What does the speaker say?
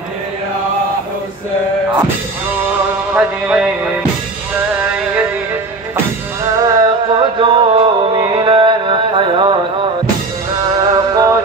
يا حسين. عبد القديم سيدي قبل قدوم إلى الحياة.